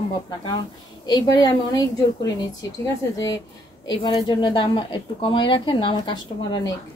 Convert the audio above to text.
সম্ভব না, কারণ এইবারে আমি অনেক জোর করে নিচ্ছি, ঠিক আছে, যে এইবারের জন্য দাম একটু কমাই রাখেন না, আমার কাস্টমাররা নেই।